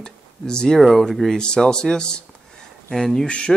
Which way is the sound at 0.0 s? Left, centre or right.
Centre.